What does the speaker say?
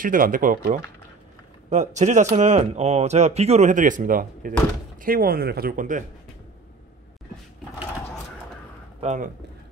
Shield가 안 될 것 같고요. 재질 자체는 제가 비교를 해드리겠습니다. 이제 K1을 가져올 건데, 일단.